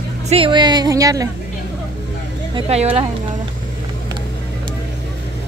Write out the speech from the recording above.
Sí, voy a enseñarle. Me cayó la señora.